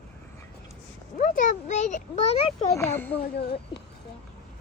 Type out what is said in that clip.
Bu da bana göre bunu işte.